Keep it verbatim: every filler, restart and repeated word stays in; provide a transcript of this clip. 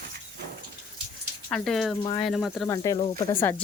అంటే మా ఆయన మాత్రం అంటే లోపల సజ్జ.